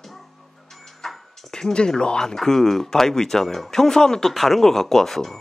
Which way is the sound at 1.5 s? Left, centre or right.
Left.